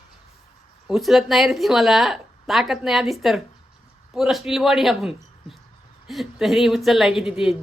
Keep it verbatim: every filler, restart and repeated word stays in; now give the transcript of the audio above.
उचलत नाही रे ती मला, ताकद नाही आधीच तर, पुरा स्टील बॉडी आपण, तरी उचललाय किती ते.